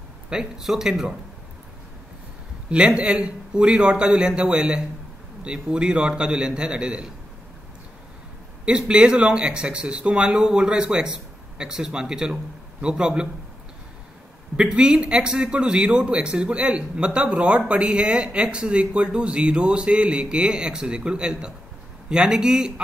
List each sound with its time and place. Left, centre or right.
0.3 s speech: centre
2.7 s a man's voice: right
8.6 s a man's voice: right
14.6 s a man's voice: centre